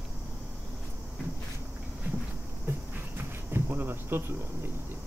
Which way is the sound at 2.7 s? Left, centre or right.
Right.